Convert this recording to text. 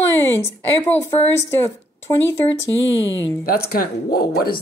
April 1st of 2013. That's kind of, whoa, what is